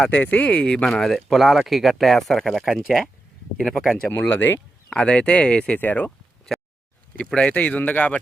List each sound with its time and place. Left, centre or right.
0.1 s speech: left
0.9 s speech: centre
4.1 s speech: left
4.9 s speech: centre
6.1 s a sound: centre
7.3 s speech: centre